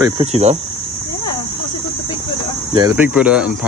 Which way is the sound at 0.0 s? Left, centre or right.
Centre.